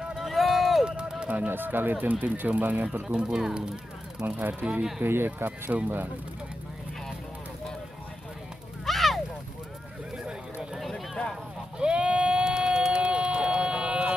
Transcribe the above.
Banyak sekali tim-tim Jombang yang berkumpul menghadiri BY Cup Jombang.